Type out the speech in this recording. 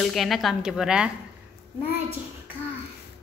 உங்களுக்கு என்ன காமிக்க போகிற? Magic car.